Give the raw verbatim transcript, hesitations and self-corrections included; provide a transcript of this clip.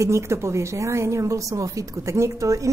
Keď niekto povie, že ja, ja neviem, bol som vo fitku, tak niekto iný.